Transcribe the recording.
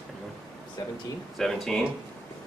17? 17.